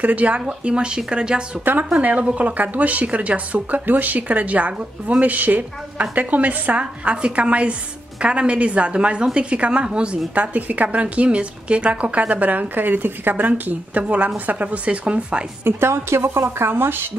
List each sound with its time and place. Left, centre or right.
0.0 s a woman's voice: right
1.6 s a woman's voice: right
1.9 s a woman's voice: right
15.6 s a woman's voice: right